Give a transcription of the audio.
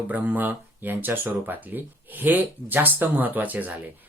ब्रह्म यांच्या स्वरूपातली, हे जास्त महत्वाचे झाले.